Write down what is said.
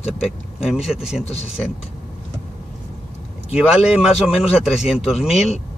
Tepec, 9,760. Equivale más o menos a 300,000.